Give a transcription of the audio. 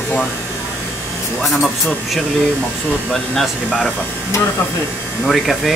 وأنا مبسوط بشغلي ومبسوط بالناس اللي بعرفها. نوري كافيه. نوري كافيه.